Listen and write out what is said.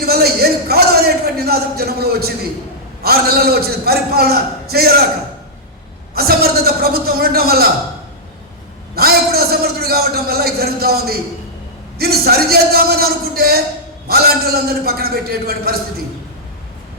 వల్ల ఏమి కాదు అనేటువంటి నినాదం జనంలో వచ్చింది. 6 నెలల్లో వచ్చింది. పరిపాలన చేయరాక, అసమర్థత ప్రభుత్వం ఉండటం వల్ల, నాయకుడు అసమర్థుడు కావటం వల్ల ఇది జరుగుతూ ఉంది. దీన్ని సరిచేద్దామని అనుకుంటే మాలాంటి వాళ్ళందరినీ పక్కన పెట్టేటువంటి పరిస్థితి.